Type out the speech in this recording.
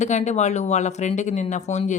ఎందుకంటే వాళ్ళు వాళ్ళ ఫ్రెండ్కి నిన్న ఫోన్ చేసి.